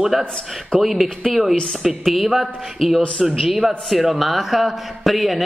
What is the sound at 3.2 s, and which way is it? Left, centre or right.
A man's voice, centre.